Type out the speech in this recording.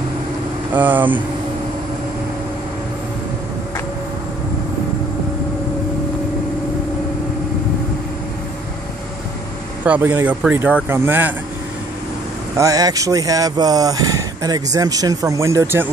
Probably going to go pretty dark on that. I actually have an exemption from window tint.